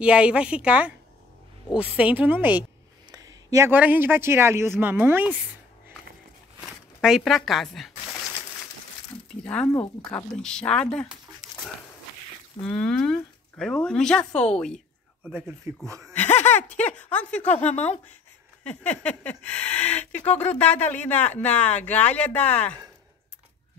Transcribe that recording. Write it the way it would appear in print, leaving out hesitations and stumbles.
E aí vai ficar o centro no meio. E agora a gente vai tirar ali os mamões pra ir pra casa. Vamos tirar, amor, com o cabo da enxada. Caiu onde? Um já foi. Onde é que ele ficou? Onde ficou o mamão? Ficou grudado ali na galha da...